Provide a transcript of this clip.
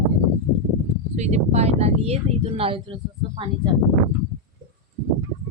So इथे पाय नाली आहे, तर इथून नालीतून असं असं पाणी चालू आहे.